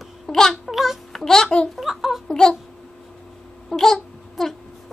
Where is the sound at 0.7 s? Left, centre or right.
Centre.